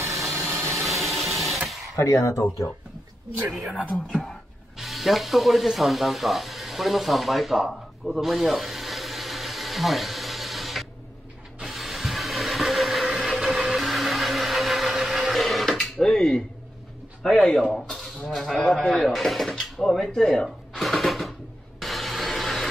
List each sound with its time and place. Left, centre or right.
0.3 s a sound: right
0.8 s a sound: centre
2.0 s speech: left
4.1 s speech: centre
4.7 s music: centre
11.6 s a sound: centre
13.0 s blender: centre
17.2 s speech: centre
18.7 s drawer open or close: centre